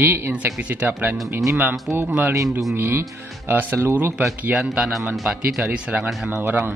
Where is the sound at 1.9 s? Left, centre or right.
Centre.